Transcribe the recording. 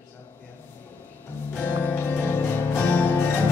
So, yeah.